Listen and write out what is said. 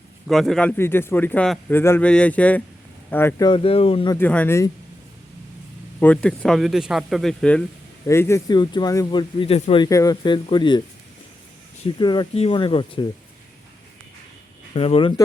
গতকাল pre test পরীক্ষা result বেরিয়েছে, একটাতেও উন্নতি হয়নি। প্রত্যেক সাবজেক্টে 7টাতেই ফেল। এইচএসসি উচ্চ মাধ্যমিক প্রি টেস্ট পরীক্ষায় এবার ফেল করিয়ে শিক্ষকরা কী মনে করছে বলুন তো?